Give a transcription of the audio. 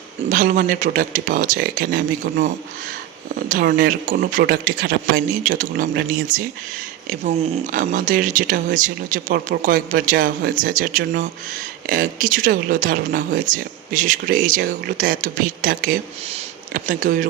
ভালো মানের প্রোডাক্টই পাওয়া যায়। এখানে আমি কোনো ধরনের কোনো প্রোডাক্টই খারাপ পাইনি যতগুলো আমরা নিয়েছি। এবং আমাদের যেটা হয়েছিল যে পরপর কয়েকবার যাওয়া হয়েছে, যার জন্য কিছুটা হলেও ধারণা হয়েছে। বিশেষ করে এই জায়গাগুলোতে এত ভিড় থাকে, আপনাকে ওই।